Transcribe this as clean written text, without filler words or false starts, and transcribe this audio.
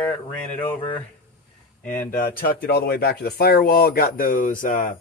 Ran it over and tucked it all the way back to the firewall. Got those